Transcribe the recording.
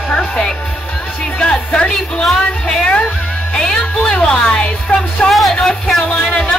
Perfect. She's got dirty blonde hair and blue eyes. From Charlotte, North Carolina,